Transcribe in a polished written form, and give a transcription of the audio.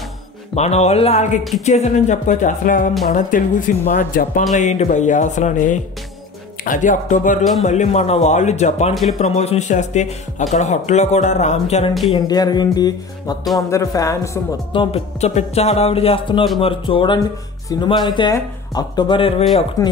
మన వాళ్ళు వాళ్ళకి ఎక్కిచ్చేసారని చెప్పొచ్చు. అసలు మన తెలుగు సినిమా జపాన్లో ఏంటి భయ్యా అసలు అని. అది అక్టోబర్లో మళ్ళీ మన వాళ్ళు జపాన్కి వెళ్ళి ప్రమోషన్స్ చేస్తే అక్కడ హోటల్లో కూడా రామ్ చరణ్కి ఎన్టీఆర్ ఏంటి మొత్తం అందరు ఫ్యాన్స్ మొత్తం పిచ్చ పిచ్చ హడావిడి చేస్తున్నారు. మరి చూడండి, సినిమా అయితే అక్టోబర్ 21.